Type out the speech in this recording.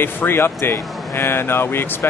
A free update, and we expect.